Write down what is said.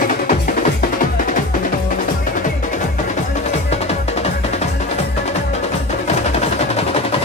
(no speech)